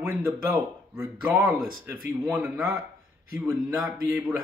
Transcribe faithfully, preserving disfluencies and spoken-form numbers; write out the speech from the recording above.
Win the belt, regardless if he won or not, he would not be able to.